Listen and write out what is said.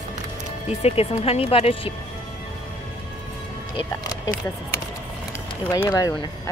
Dice que son honey butter chip. Estas. Y voy a llevar una.